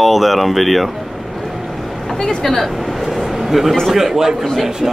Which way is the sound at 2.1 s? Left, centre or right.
Centre.